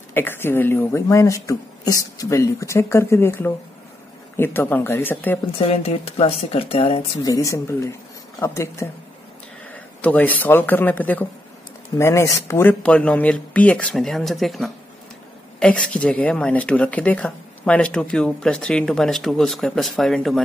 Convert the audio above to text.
X की value हो गई -2। इस वैल्यू को चेक करके देख लो, ये तो अपन कर ही सकते हैं, अपन 7th 8th class से करते आ रहे हैं, it's very simple है। अब देखते हैं तो गाइस सॉल्व करने पे देखो, मैंने इस पूरे polynomial px में ध्यान से देखना, x की जगह -2 रख के देखा, -2 cube plus 3 into -2 whole square plus 5 into